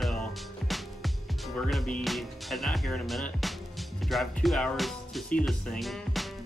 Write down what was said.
So we're gonna be heading out here in a minute to drive 2 hours to see this thing.